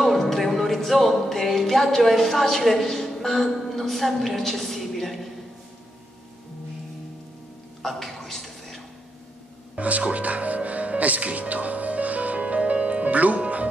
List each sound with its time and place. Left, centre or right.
0.2 s music: centre
3.7 s a woman's voice: centre
7.8 s a sound: centre
9.8 s speech: right
10.0 s music: right